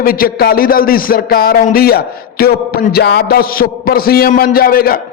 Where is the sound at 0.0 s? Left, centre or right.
Left.